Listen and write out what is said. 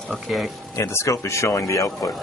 Okay. And the scope is showing the output.